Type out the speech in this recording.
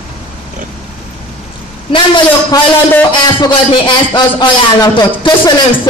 Nem vagyok hajlandó elfogadni ezt az ajánlatot. Köszönöm szépen!